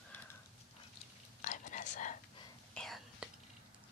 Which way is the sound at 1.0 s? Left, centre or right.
Left.